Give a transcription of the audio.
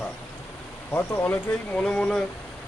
হয়তো অনেকেই মনে মনে